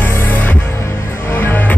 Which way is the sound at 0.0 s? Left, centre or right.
Left.